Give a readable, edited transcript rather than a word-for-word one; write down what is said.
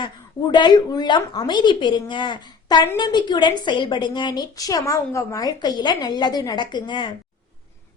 உடல் உள்ளம் அமைதி பெறுங்க. தன்னம்பிக்கையுடன் செயல்படுங்க. நிச்சயமா உங்க வாழ்க்கையில நல்லது நடக்குங்க.